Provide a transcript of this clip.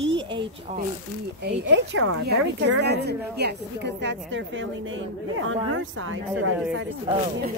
E-H-R. E-H-R. Very Yeah, because German. Yes, because that's their family name on her side, so they decided to put him.